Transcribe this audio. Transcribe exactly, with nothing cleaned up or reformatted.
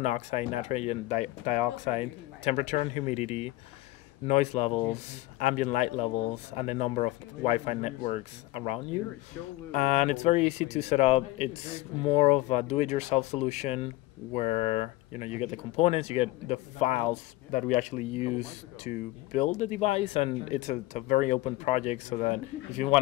Monoxide, nitrogen di- dioxide, temperature and humidity, noise levels, ambient light levels, and the number of Wi-Fi networks around you. And it's very easy to set up. It's more of a do-it-yourself solution where you know you get the components, you get the files that we actually use to build the device, and it's a, it's a very open project so that if you want